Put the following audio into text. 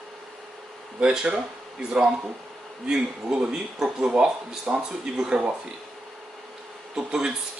Вечора і зранку він в голові пропливав дистанцію і вигравав її. Тобто від